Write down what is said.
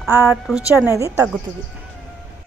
ఆ రుచి అనేది తగ్గుతుంది.